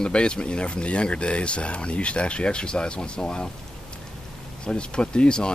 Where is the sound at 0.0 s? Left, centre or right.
Left.